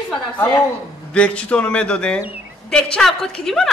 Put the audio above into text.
Аммо дегчитону медоден? Дегча авқот кунӣ.